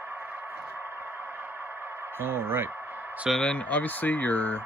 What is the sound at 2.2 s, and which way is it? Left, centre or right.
Speech, right.